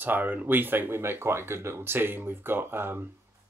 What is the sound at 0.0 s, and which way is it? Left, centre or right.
Speech, right.